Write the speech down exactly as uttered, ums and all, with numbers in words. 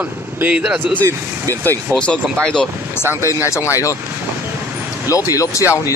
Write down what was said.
Đi rất là giữ gìn, biển tỉnh, hồ sơ cầm tay rồi, sang tên ngay trong ngày thôi. Lốp thì lốp treo thì.